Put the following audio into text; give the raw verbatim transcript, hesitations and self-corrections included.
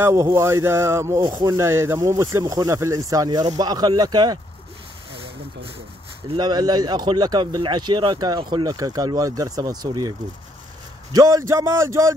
وهو إذا مو أخونا، إذا مو مسلم أخونا في الإنسانية. رب اخ لك الا الا اخ لك بالعشيره كاخ لك، كان الوالد درسه منصوريه يقول. جول جمال جول.